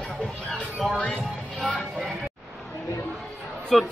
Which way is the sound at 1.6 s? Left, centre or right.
Centre.